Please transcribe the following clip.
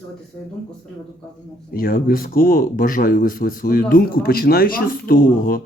Висловити свою думку з приводу вказаного. Я обов'язково бажаю висловити свою Будь ласка, думку, починаючи вам з слово. того,